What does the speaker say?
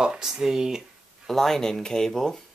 Got the line-in cable.